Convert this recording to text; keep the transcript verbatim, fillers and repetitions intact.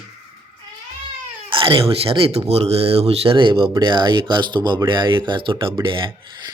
अरे हुशार आहे तू पोरग, हुशार आहे बाबड्या. एक असतो बाबड्या, एक असतो टबड्या.